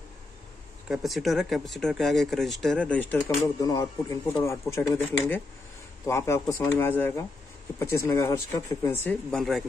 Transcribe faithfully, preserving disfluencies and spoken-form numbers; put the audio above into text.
Capacitor है, capacitor के आगे एक रजिस्टर है। रजिस्टर का हम लोग दोनों आउटपुट, इनपुट और आउटपुट साइड में देख लेंगे तो वहाँ पे आपको समझ में आ जाएगा कि पच्चीस मेगाहर्ट्ज का फ्रीक्वेंसी बन रहा है।